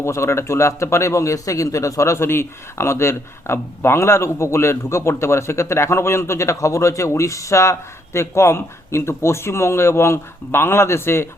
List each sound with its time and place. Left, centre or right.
0.0 s a man's voice: left